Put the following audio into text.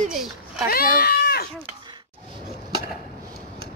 Back out.